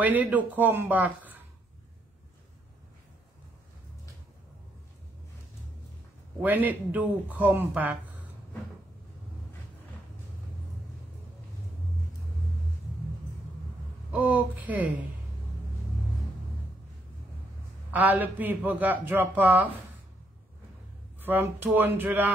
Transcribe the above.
When it do come back, when it do come back, okay. All the people got drop off from 200.